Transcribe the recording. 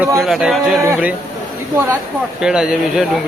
પેડા type છે ડુંગળી, પેડા જેવી છે ડુંગળી.